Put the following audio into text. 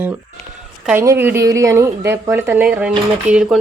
കഴിഞ്ഞ വീഡിയോയിൽ ഞാൻ ഇതേപോലെ തന്നെ റണ്ണിങ് മെറ്റീരിയൽ കൊണ്ട്.